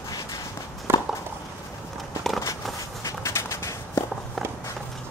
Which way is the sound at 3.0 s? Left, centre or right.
Left.